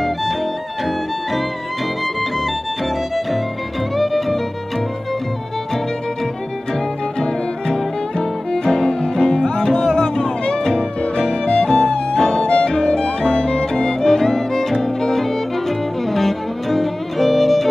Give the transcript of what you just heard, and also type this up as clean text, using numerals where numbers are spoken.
(no speech)